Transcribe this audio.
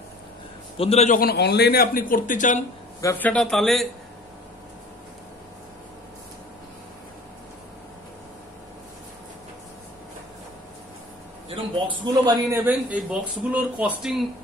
বন্ধুরা, যখন অনলাইনে আপনি করতে চান ব্যবসাটা, তাহলে এরকম বক্সগুলো বানিয়ে নেবেন। এই বক্সগুলোর কস্টিং